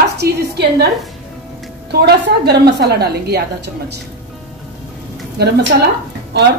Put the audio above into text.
Last चीज इसके अंदर थोड़ा सा गरम मसाला डालेंगे, आधा चम्मच गरम मसाला और।